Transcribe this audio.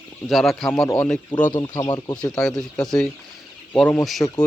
যারা খামার অনেক পুরাতন খামার করছে তাদের কাছে পরামর্শ।